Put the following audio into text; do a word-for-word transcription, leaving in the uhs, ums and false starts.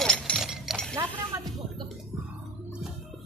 La pneumaticul.